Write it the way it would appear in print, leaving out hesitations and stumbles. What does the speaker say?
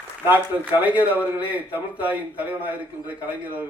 Doctor கலைஞர் அவர்களே, தமிழ்தாயின் தலைவனாக இருக்கின்ற கலைஞர்.